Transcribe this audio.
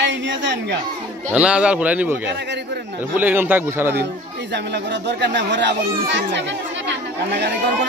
নিয়ে যান গা। না আর ফুলাই নিব কে? ফুল এখানে থাকবো সারাদিন। এই ঝামেলা করার দরকার না, ঘরে আবার লাগে কান্নাকাটি করবো।